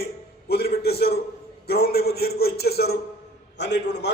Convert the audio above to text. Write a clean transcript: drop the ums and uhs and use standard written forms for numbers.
వదిలిపెట్టేశారు, ground ఏమో దేనికో ఇచ్చేశారు అనేటువంటి మాట.